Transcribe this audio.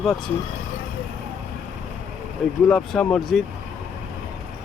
পাচ্ছি এই গুলাব শাহ মসজিদ।